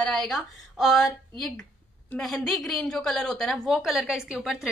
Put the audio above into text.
आएगा और ये मेहंदी ग्रीन जो कलर होता है ना, वो कलर का इसके ऊपर।